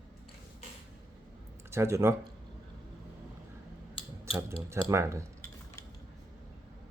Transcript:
ชัดอยู่เนาะ ชัดอยู่ชัดมากเลย